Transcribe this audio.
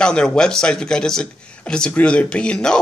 Down their websites because I disagree with their opinion. No.